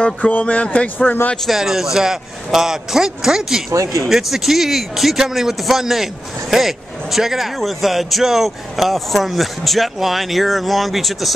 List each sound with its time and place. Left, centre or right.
0.0 s speech: left
1.4 s a man's voice: centre
3.7 s a man's voice: right
4.1 s a man's voice: centre